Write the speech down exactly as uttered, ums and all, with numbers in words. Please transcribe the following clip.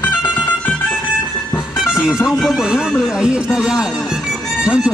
Si está un poco de hambre, ahí está ya Chancho.